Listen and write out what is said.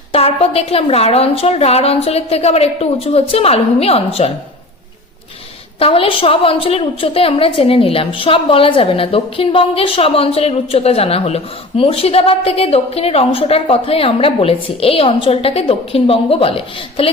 তারপর দেখলাম রাঢ় অঞ্চল, রাঢ় অঞ্চলের থেকে আবার একটু উঁচু হচ্ছে মালভূমি অঞ্চল। তাহলে সব অঞ্চলের উচ্চতাই আমরা জেনে নিলাম। সব বলা যাবে না, দক্ষিণবঙ্গের সব অঞ্চলের উচ্চতা জানা হলো। মুর্শিদাবাদ থেকে দক্ষিণের অংশটার কথাই আমরা বলেছি, এই অঞ্চলটাকে দক্ষিণবঙ্গ বলে। তাহলে